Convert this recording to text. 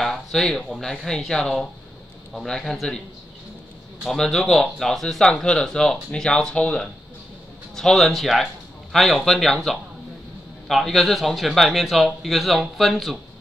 啊，所以我们来看一下喽。我们来看这里，我们如果老师上课的时候，你想要抽人，抽人起来，它有分两种，啊，一个是从全班里面抽，一个是从分组。